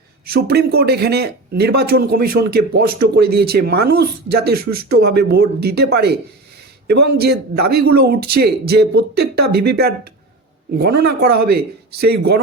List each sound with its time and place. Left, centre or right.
0.3 s speech: right